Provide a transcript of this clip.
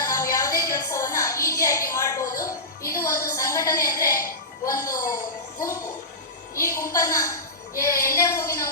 ನಾವು ಯಾವುದೇ ಕೆಲಸವನ್ನ ಈಸಿಯಾಗಿ ಮಾಡ್ಬೋದು. ಇದು ಒಂದು ಸಂಘಟನೆ ಅಂದ್ರೆ ಒಂದು ಗುಂಪು. ಈ ಗುಂಪನ್ನ ಎಲ್ಲೇ ಹೋಗಿ ನಾವು.